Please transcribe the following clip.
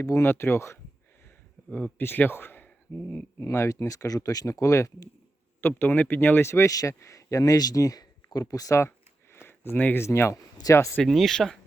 Був на трьох. Після, навіть не скажу точно коли. Тобто вони піднялись вище, я нижні корпуса з них зняв. Ця сильніша.